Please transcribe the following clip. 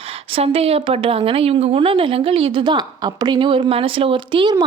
சந்தேகப்படுறாங்கன்னா இவங்க குணநலங்கள் இதுதான் அப்படின்னு ஒரு மனசில் ஒரு தீர்மானம்.